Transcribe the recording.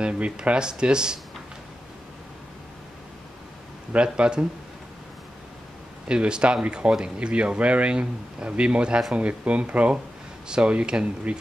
And we press this red button, it will start recording. If you are wearing a Vmode headphone with Boom Pro, so you can